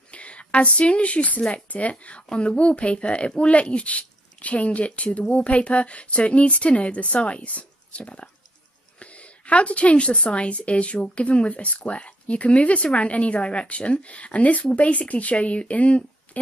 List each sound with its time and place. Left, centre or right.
0.1 s a woman's voice: left